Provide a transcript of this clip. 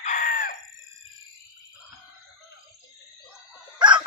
(no speech)